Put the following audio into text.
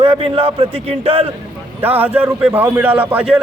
सोयाबीनला प्रति क्विंटल 10,000 रुपये भाव मिळाला पाहिजे.